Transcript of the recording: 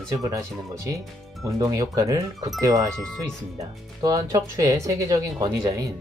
연습을 하시는 것이 운동의 효과를 극대화하실 수 있습니다. 또한 척추의 세계적인 권위자인